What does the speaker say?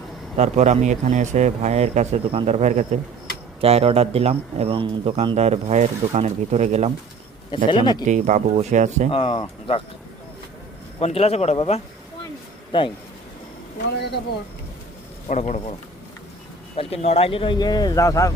তারপর আমি এখানে এসে ভাইয়ের কাছে, দোকানদার ভাইয়ের কাছে চায়ের অর্ডার দিলাম এবং দোকানদার ভাইয়ের দোকানের ভিতরে গেলাম। দেখলাম একটি বাবু বসে আছে। ও যাক, কোন ক্লাসে পড়ো বাবা? তাই পড়ো পড়ো পড়ো। কালকে নড়াইলের ওই ইয়ে যা।